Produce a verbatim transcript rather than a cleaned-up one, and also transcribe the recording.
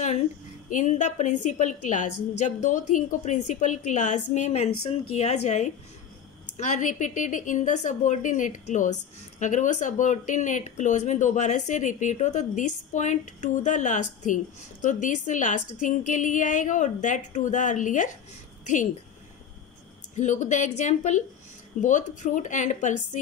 In the principal clause, जब दो thing को प्रिंसिपल क्लॉज में मेंशन किया जाए, are repeated in the subordinate clause, अगर वो सबऑर्डिनेट क्लॉज में दोबारा से रिपीट हो तो this point to the last thing, तो this last thing के लिए आएगा और that to the earlier thing. Look the example, both fruit and pulses.